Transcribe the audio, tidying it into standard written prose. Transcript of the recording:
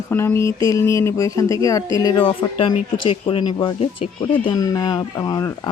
এখন আমি তেল নিয়ে নেব এখান থেকে, আর তেলের অফারটা আমি একটু চেক করে নেব আগে, চেক করে দেন আমার।